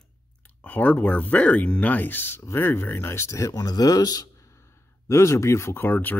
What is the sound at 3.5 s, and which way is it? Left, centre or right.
Speech, left.